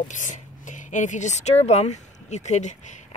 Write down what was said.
And if you disturb them, you could